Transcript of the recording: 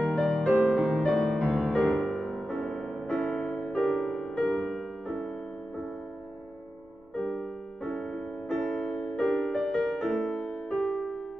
(no speech)